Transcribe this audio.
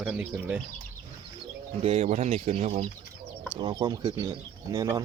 บ่ทันได้ขึ้นเลย เดือยก็บ่ทันได้ขึ้นครับผม แต่ว่าความคึกนี่แน่นอน